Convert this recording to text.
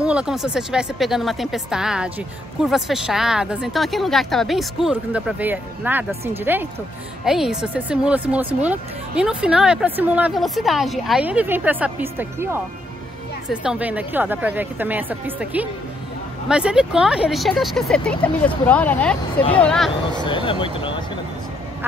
Simula como se você estivesse pegando uma tempestade, curvas fechadas. Então aquele lugar que estava bem escuro, que não deu pra ver nada assim direito, é isso, você simula, simula, simula, e no final é pra simular a velocidade. Aí ele vem pra essa pista aqui, ó. Vocês estão vendo aqui, ó, dá pra ver aqui também essa pista aqui. Mas ele corre, ele chega acho que a 70 milhas por hora, né? Você viu lá? Não sei, não é muito não, acho que não é isso.